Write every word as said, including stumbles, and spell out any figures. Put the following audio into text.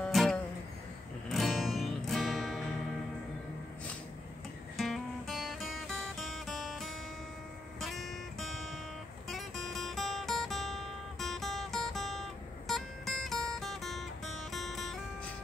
(no speech)